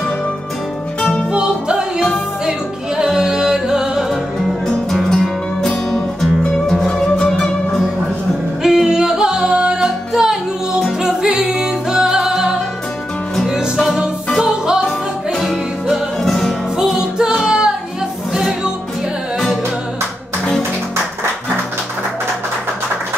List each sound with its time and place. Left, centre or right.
1.3 s music: centre
4.6 s music: centre
8.6 s music: centre
15.3 s music: centre
16.7 s music: centre